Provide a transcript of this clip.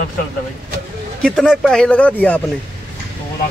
सब चलता भाई। कितने पैसे लगा दिया आपने? 2 लाख।